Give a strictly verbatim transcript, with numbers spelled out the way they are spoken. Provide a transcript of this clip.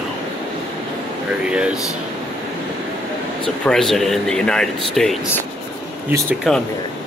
There he is. It's a president in the United States. Used to come here.